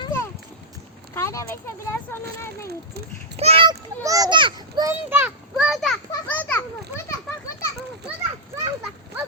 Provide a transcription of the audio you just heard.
Kardeşler biraz sonra nereden gideceğiz? Burada, bunda, burada, burada, burada, burada, burada, burada.